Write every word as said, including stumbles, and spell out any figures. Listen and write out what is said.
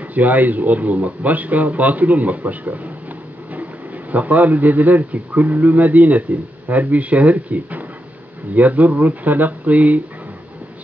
Caiz olmamak başka, batıl olmak başka. Fekalu dediler ki kullu medinetin, her bir şehir ki yedurru telakki.